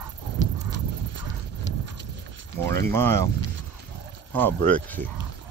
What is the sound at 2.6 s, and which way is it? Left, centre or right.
Speech, centre.